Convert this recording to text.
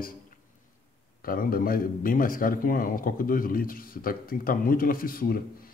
Caramba, é bem mais caro que uma Coca 2 litros. Você tem que estar muito na fissura.